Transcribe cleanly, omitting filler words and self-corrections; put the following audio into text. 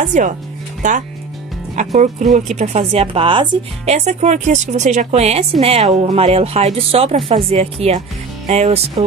Ó, tá? A cor crua aqui pra fazer a base. Essa cor aqui acho que vocês já conhecem, né? O amarelo raio de sol pra fazer aqui